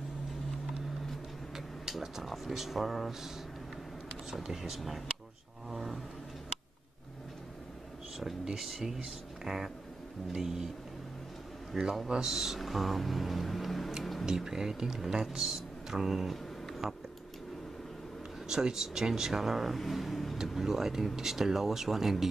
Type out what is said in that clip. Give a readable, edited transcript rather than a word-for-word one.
Okay, let's turn off this first. So this is my cursor. So this is at the lowest DPI. I think. Let's turn up. So it's changed color. The blue, I think, is the lowest one, and the